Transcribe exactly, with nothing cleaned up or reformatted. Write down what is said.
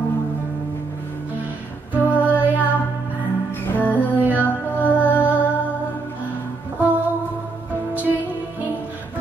我要盼的哟，红军。